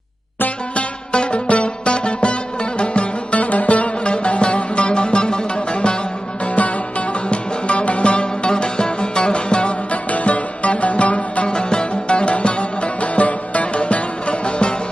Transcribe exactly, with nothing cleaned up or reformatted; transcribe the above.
(no speech)